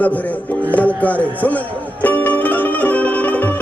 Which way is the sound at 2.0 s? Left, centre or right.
Left.